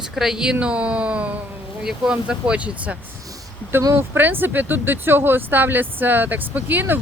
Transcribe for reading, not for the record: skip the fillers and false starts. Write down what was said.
Країну, яку вам захочеться. Тому, в принципі, тут до цього ставляться так спокійно.